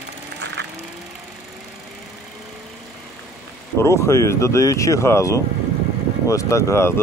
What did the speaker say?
Рухаюсь, додаючи газу. Ось так газ.